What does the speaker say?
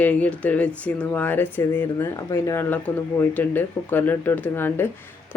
കഴുകിയെടുത്ത് വെച്ചിരുന്നു, വാരച്ചതായിരുന്നു. അപ്പോൾ അതിന്റെ വെള്ളമൊക്കെ ഒന്ന് പോയിട്ടുണ്ട്. കുക്കറിലിട്ട് കൊടുത്തുങ്ങാണ്ട്.